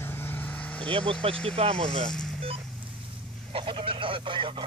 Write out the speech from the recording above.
Ребус почти там уже. Походу мешают проезду.